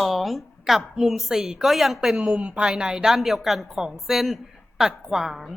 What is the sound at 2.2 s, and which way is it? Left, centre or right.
A woman's voice, right.